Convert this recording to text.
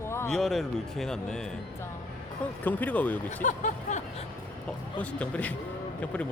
위아래로 이렇게 해놨네. 진짜. 어, 경필이가 왜 여기 있지? 어, 혹시 경필이.